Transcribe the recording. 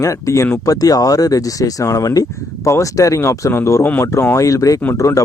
TN 36 registration ஆன வண்டி. Power steering option வந்து வரும் மற்றும் ஆயில் பிரேக் மற்றும்.